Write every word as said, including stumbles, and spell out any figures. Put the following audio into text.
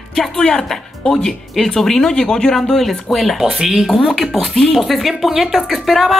Ya estoy harta. Oye, el sobrino llegó llorando de la escuela. Pues sí. ¿Cómo que pues sí? Pues es bien puñetas, ¿qué esperaba?